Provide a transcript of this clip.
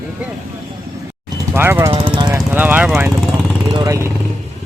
வாழைப்பழம் வந்தாங்க, அதான் வாழைப்பழம் வாங்கிட்டு போகிறோம் 20 ரூபாய்க்கு.